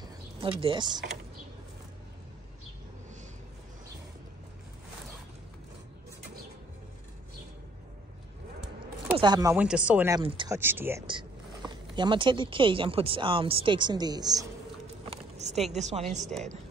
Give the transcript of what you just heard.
Of this. Of course, I have my winter sowing I haven't touched yet. Yeah, I'm going to take the cage and put stakes in these. Stake this one instead.